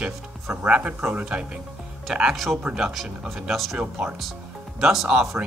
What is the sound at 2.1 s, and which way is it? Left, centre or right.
Speech, centre.